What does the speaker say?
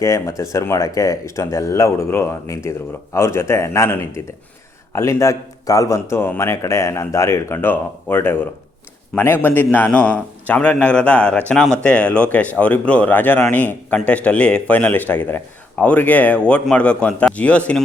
ಮತ್ತು ಸರ್ವ್ ಮಾಡೋಕ್ಕೆ ಇಷ್ಟೊಂದೆಲ್ಲ ಹುಡುಗರು ನಿಂತಿದ್ರು ಗುರು. ಅವ್ರ ಜೊತೆ ನಾನು ನಿಂತಿದ್ದೆ. ಅಲ್ಲಿಂದ ಕಾಲ್ ಬಂತು, ಮನೆ ಕಡೆ ನಾನು ದಾರಿ ಹಿಡ್ಕೊಂಡು ಹೊರಟೆ ಗುರು. ಮನೆಗೆ ಬಂದಿದ್ದು ನಾನು ಚಾಮರಾಜನಗರದ ರಚನಾ ಮತ್ತು ಲೋಕೇಶ್ ಅವರಿಬ್ಬರು ರಾಜಾರಾಣಿ ಕಂಟೆಸ್ಟಲ್ಲಿ ಫೈನಲಿಸ್ಟ್ ಆಗಿದ್ದಾರೆ. ಅವರಿಗೆ ವೋಟ್ ಮಾಡಬೇಕು ಅಂತ ಜಿಯೋ ಸಿನಿಮಾ.